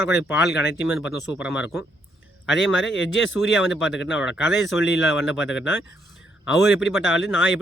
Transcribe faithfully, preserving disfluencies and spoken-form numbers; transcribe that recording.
வரக்கூடிய பாடல்கள் அனைத்துமே வந்து பார்த்தோன்னா சூப்பராக இருக்கும். அதே மாதிரி எஸ்ஜே சூர்யா வந்து பார்த்துக்கிட்டா அவரோட கதை சொல்லியில் வந்து பார்த்துக்கிட்டா அவர் எப்படிப்பட்ட ஆள், நான் எப்படி.